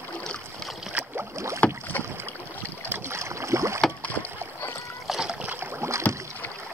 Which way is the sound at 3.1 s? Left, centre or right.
Right.